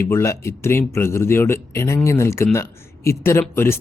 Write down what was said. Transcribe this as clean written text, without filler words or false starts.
ഉള്ള ഇത്രയും പ്രകൃതിയോട് ഇണങ്ങി നിൽക്കുന്ന ഇത്തരം ഒരു